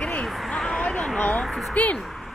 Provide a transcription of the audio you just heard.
Greece? Now I don't know. 15.